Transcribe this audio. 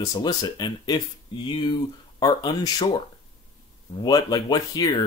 This elicit? And if you are unsure what here